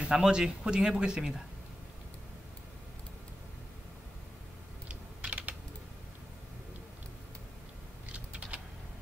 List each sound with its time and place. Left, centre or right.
0.0 s speech: centre
4.8 s typing: right